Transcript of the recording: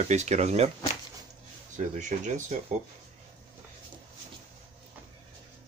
Европейский размер. Следующие джинсы. Оп.